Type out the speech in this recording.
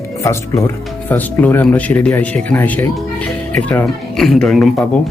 First ফ্লোরে আমরা সিঁড়ি দিয়ে এসে এখানে এসে একটা ড্রয়িং রুম পাবো।